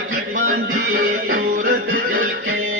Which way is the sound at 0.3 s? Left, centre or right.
Right.